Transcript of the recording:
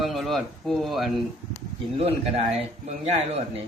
บิ่งเอาโลด ผู้อันกินรุ่นก็ได้ เบิ่งยายโลดนี่